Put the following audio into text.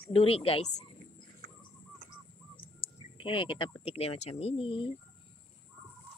Duri, guys. Okey, kita petik dia macam ini.